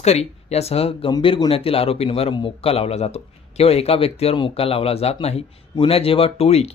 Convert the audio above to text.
तस्करी यासह गंभीर गुन्ह्यातील आरोपींवर मोक्का लावला जातो. केवळ एका व्यक्तीवर मोक्का लावला जात नाही. गुन्ह्यात जेव्हा टोळी.